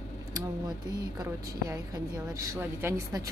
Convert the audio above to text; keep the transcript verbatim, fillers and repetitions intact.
Вот, и, короче, я их одела, решила одеть. Они с